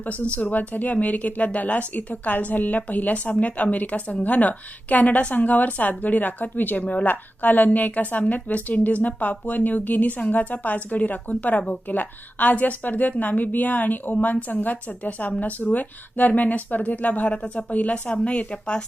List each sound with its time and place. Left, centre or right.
0.1 s speech: left